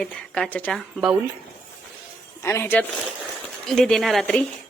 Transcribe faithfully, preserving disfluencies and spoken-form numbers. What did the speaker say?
काचाच्या bowl आणि ह्याच्यात दीदीना रात्री.